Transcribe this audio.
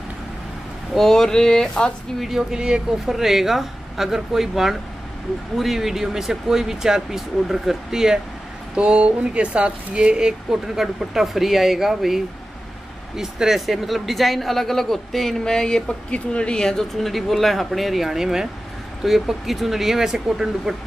और आज की वीडियो के लिए एक ऑफर रहेगा, अगर कोई बाण पूरी वीडियो में से कोई भी 4 पीस ऑर्डर करती है तो उनके साथ ये एक कॉटन का दुपट्टा फ्री आएगा भाई। इस तरह से मतलब डिजाइन अलग अलग होते हैं इनमें। ये पक्की चुनड़ी है, जो चुनड़ी बोल रहे हैं अपने हरियाणा में, तो ये पक्की चुनड़ी है। वैसे कॉटन दुपट्टा।